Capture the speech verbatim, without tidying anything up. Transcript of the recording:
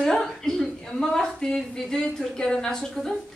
ما وقتی ویدیو ترکیه رو نشر کردم.